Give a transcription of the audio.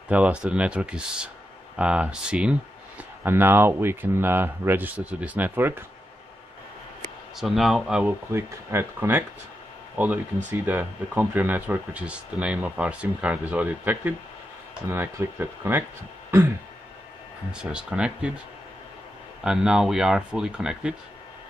Tell us that the network is seen, and now we can register to this network. So now I will click at connect. Although you can see the Comprion network, which is the name of our SIM card, is already detected. And then I clicked at connect. It says connected. And now we are fully connected.